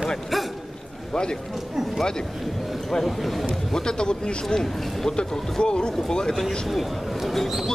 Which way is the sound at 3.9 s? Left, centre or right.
Left.